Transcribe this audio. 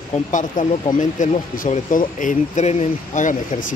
Compártanlo, coméntenlo y sobre todo entrenen, hagan ejercicio.